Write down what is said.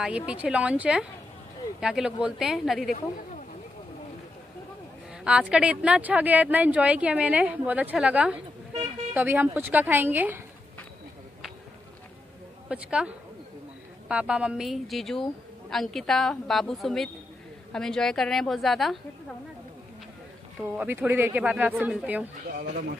ये पीछे लॉन्च है, यहाँ के लोग बोलते हैं। नदी देखो। आज का डे इतना अच्छा गया, इतना एंजॉय किया मैंने, बहुत अच्छा लगा। तो अभी हम पुचका खाएंगे, पुचका। पापा, मम्मी, जीजू, अंकिता, बाबू, सुमित, हम एंजॉय कर रहे हैं बहुत ज़्यादा। तो अभी थोड़ी देर के बाद मैं आपसे मिलती हूँ।